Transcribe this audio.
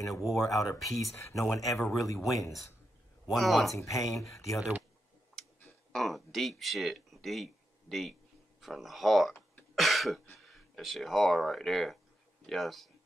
In a war out of peace, no one ever really wins. One wanting pain, the other. Deep shit. Deep, deep from the heart. That shit hard right there. Yes.